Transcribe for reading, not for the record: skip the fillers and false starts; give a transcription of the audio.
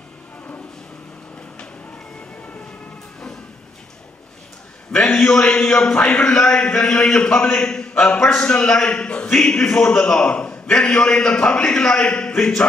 When you are in your private life, when you are in your public, personal life, weep before the Lord. When you are in the public life, rejoice.